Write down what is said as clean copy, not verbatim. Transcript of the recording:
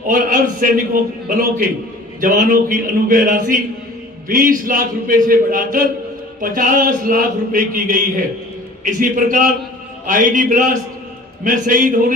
और अर्धसैनिकों बलों के जवानों की अनुग्रह राशि 20 लाख रुपए से बढ़ाकर 50 लाख रुपए की गई है। इसी प्रकार आईडी ब्लास्ट में शहीद होने।